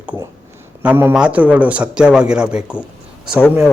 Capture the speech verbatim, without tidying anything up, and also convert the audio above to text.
ನಮ್ಮ ಮಾತುಗಳು ಸತ್ಯವಾಗಿರಬೇಕು, ಸೌಮ್ಯ.